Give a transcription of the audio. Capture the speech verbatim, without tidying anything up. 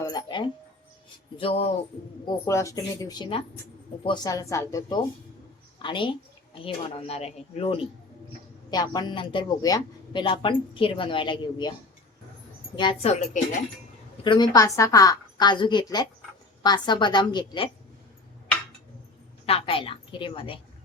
बनवणार आहे, जो गोकुळाष्टमी दिवशी ना उपवासाला चालतो तो, आणि हे बनवणार आहे लोणी. ते आपण नंतर बघूया. पहिला आपण खीर बनवायला घेऊया. गॅस चालू केलं आहे. इकडे मी पाच सहा का काजू घेतलेत, पाच सहा बदाम घेतलेत टाकायला खिरीमध्ये.